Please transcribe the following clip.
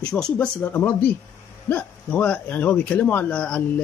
مش مقصود بس الأمراض دي، لا، ده هو يعني هو بيتكلموا على.